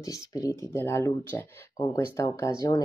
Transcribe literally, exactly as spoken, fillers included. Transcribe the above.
Spiriti della luce. Con questa occasione.